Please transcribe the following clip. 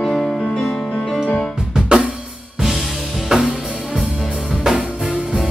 (no speech)